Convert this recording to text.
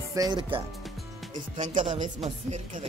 Cerca. Están cada vez más cerca de